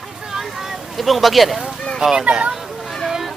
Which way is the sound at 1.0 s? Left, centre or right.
Centre.